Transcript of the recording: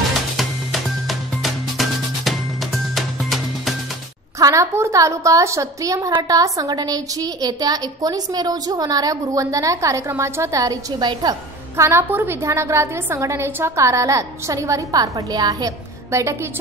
खानापूर तालुका क्षत्रिय मराठा संघटनेची येत्या 19 मे रोजी होणाऱ्या गुरुवंदना कार्यक्रमाच्या तयारीची बैठक खानापूर विद्यानगरातील संघटनेच्या कार्यालयात शनिवारी पार पडली आहे. बैठकीच्या